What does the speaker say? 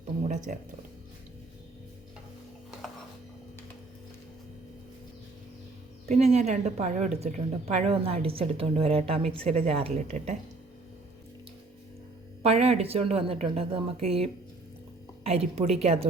ഉപ്പും കൂടെ ചേർത്ത് കൊടുക്കും. പിന്നെ ഞാൻ 2 പഴം എടുത്തിട്ടുണ്ട്. പഴം ഒന്ന് അടിച്ചെടുത്തുകൊണ്ട് വരാം കേട്ടോ, മിക്സിയുടെ ജാറിലിട്ടിട്ട്. പഴം അടിച്ചുകൊണ്ട് വന്നിട്ടുണ്ട്. അത് നമുക്ക് ഈ അരിപ്പൊടിക്കകത്ത്.